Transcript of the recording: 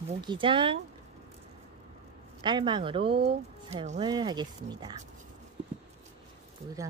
모기장 깔망으로 사용을 하겠습니다. 모기장.